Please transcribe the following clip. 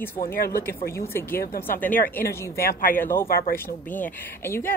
Peaceful, and they're looking for you to give them something. They're an energy vampire, low vibrational being. And you got